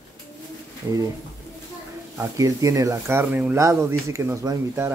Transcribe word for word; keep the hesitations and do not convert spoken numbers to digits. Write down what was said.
Mire, aquí él tiene la carne a un lado, dice que nos va a invitar.